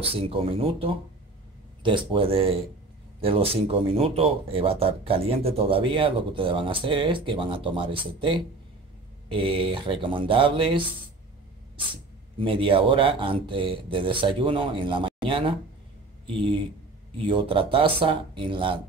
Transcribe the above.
5 minutos. Después de los 5 minutos va a estar caliente todavía. Lo que ustedes van a hacer es que van a tomar ese té. Recomendable es media hora antes de desayuno en la mañana y otra taza en la